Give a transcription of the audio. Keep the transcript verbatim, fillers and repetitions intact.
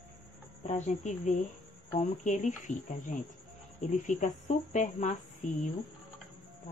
Pra gente ver como que ele fica, gente. Ele fica super macio.